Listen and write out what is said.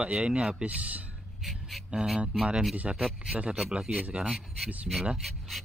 Pak ya, ini habis kemarin disadap, kita sadap lagi ya sekarang. Bismillah.